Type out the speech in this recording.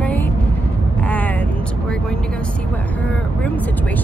And we're going to go see what her room situation